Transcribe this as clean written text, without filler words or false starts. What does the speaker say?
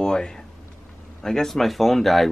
Boy, I guess my phone died.